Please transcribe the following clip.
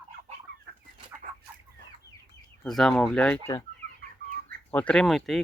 Замовляйте, отримуйте і.